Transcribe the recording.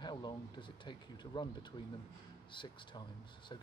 How long does it take you to run between them 6 times? So